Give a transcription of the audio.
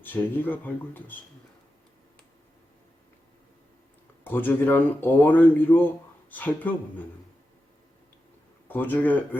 제기가 발굴되었습니다. 고죽이라는 어원을 미루어 살펴보면 고죽의